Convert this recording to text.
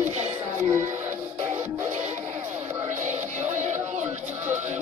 Касание.